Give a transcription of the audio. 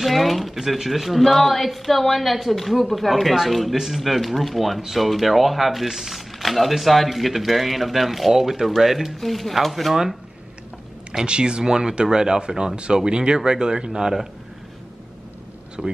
Is it traditional? No, it's the one that's a group of everybody. Okay, so this is the group one. So they all have this. On the other side, you can get the variant of them all with the red outfit on. And she's the one with the red outfit on. So we didn't get regular Hinata. So we